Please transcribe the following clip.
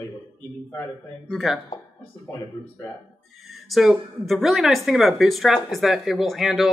With the theming side of things. Okay. What's the point of Bootstrap? So the really nice thing about Bootstrap is that it will handle